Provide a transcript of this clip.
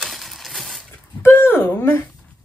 Boom!